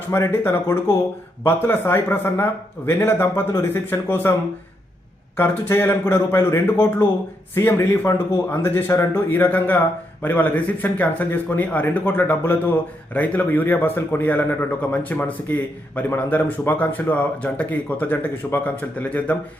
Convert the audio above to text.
లక్ష్మారెడ్డి తన కొడుకు బత్తుల సాయి ప్రసన్న వెన్నెల దంపతులు రిసెప్షన్ కోసం ఖర్చు చేయాలనుకున్న రూపాయలు 2 కోట్లు సీఎం రిలీఫ్ ఫండ్కు అందజేశారంటూ ఈ రకంగా మరి వాళ్ళ రిసెప్షన్ క్యాన్సిల్ చేసుకుని ఆ 2 కోట్ల డబ్బులతో రైతులకు యూరియా బస్తాలు కొనియాలన్నటువంటి ఒక మంచి మనసుకి మరి మనందరం శుభాకాంక్షలు, ఆ జంటకి, కొత్త జంటకి శుభాకాంక్షలు తెలియజేద్దాం.